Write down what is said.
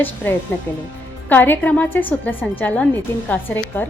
प्रयत्न केले. कार्यक्रमाचे सूत्रसंचालन नितीन कासरेकर.